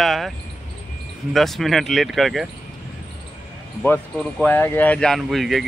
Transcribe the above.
है 10 minute late करके बस को रुकवाया गया है जानबूझ के।